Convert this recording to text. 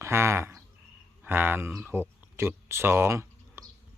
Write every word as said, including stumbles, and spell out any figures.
ห้า หาร หกจุดสอง